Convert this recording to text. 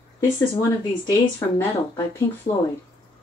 This is One of These Days from Meddle by Pink Floyd.